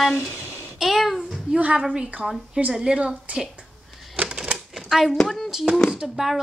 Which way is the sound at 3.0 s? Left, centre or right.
Right.